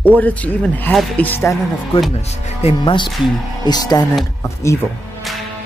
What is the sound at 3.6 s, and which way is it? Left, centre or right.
Speech, left.